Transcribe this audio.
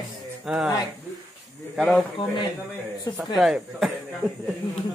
Like, kalau komen, subscribe.